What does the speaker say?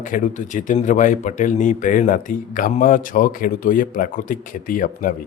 ખેડૂત જીતેન્દ્રભાઈ પટેલની પ્રેરણાથી ગામમાં 6 ખેડૂતોએ પ્રાકૃતિક ખેતી અપનાવી.